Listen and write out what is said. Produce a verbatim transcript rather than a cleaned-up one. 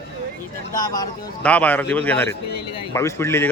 ही तर दहा बारा दिवस. दहा बारा दिवस घेणार आहेत. पिलेली गाई. बावीस पिळलेली.